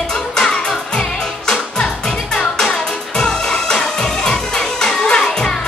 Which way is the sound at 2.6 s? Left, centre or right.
Centre.